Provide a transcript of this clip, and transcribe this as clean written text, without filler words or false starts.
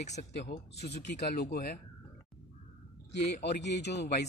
देख सकते हो सुजुकी का लोगो है ये। और ये जो वाइजर।